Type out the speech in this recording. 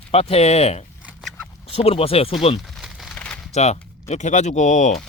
밭에 수분을 보세요. 수분. 자, 이렇게 해가지고.